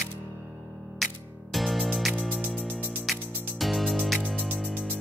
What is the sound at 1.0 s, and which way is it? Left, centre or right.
Music, centre.